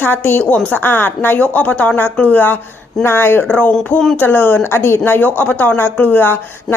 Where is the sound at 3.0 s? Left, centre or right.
Left.